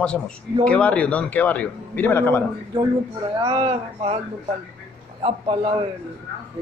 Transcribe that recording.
Hacemos? ¿Qué barrio, don? ¿Qué barrio? Míreme la cámara. Yo vivo por allá, bajando para allá, para el lado del.